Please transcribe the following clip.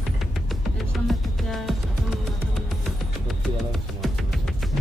ऐसा में तो क्या है, खत्म।